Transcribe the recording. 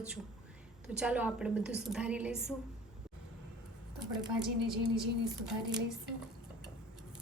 તો ચાલો આપણે બધું સુધારી લઈશું. તો આપણે ભાજીને ઝીણી ઝીણી સુધારી લઈશું.